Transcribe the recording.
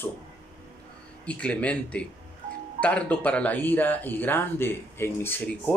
Y clemente, tardo para la ira y grande en misericordia.